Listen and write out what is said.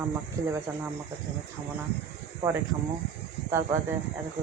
আম্মা খেলে বেচা না, আম্মা কাছে আমি খামো না, পরে খামো। তারপরে।